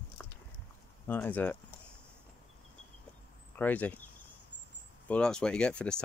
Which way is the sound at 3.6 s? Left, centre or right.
Centre.